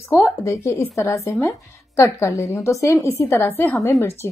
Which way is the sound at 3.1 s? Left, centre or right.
Left.